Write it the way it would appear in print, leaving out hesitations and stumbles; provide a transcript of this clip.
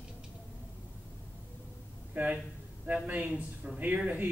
Okay, that means from here to here.